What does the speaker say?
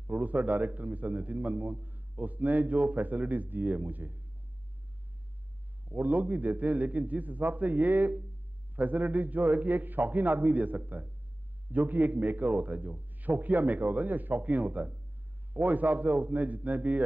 Producer director mister Nitin Manmohan, उसने जो facilities दी है मुझे, और लोग भी देते हैं, लेकिन जिस हिसाब से ये फैसिलिटीज़ जो है कि एक शौकीन आदमी दे सकता है, जो कि एक मेकर होता है, जो शौकिया मेकर होता है, जो शौकीन होता है, वो हिसाब से उसने जितने भी।